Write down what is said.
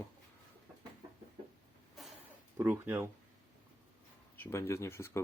Próchniał. Czy będzie z nim wszystko